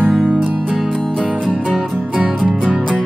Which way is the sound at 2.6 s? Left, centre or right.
Centre.